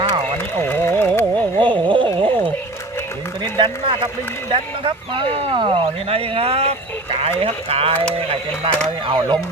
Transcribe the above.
อ้าวอันนี้โอ้โห โอ้โหโอ้โห ลิงตัวนี้ดันมากครับลิงนี่ดันนะครับอ้าวมีอะไรครับไก่ครับไก่ไก่เต็มได้แล้วนี่เอาล้ม